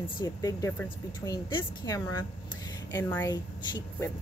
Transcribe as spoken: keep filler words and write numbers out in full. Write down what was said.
See a big difference between this camera and my cheap web.